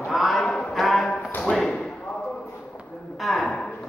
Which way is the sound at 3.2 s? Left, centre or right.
Centre.